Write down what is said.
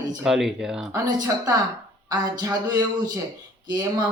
છે. ખાલી છે, હા. અને છતાં આ જાદુ એવું છે કે એમાં.